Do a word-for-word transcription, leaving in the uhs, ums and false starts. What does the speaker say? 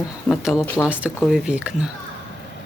Металопластикові вікна.